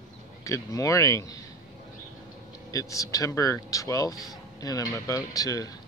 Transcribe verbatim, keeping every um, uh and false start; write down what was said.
Good morning. It's September twelfth, and I'm about to